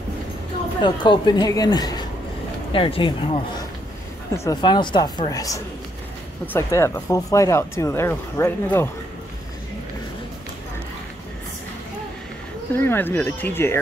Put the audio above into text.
The Copenhagen Air Terminal. This is the final stop for us. Looks like they have a full flight out too. They're ready to go. This reminds me of the TJ.